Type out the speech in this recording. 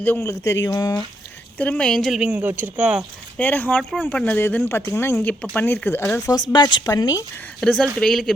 இது உங்களுக்கு தெரியும். திரும்ப ஏஞ்சல் விங் இங்கே வச்சுருக்கா. வேறு ஹார்ட் ப்ரூன் பண்ணது எதுன்னு பார்த்தீங்கன்னா இங்கே இப்போ பண்ணியிருக்குது. அதாவது ஃபர்ஸ்ட் பேட்ச் பண்ணி ரிசல்ட் வெயிலுக்கு.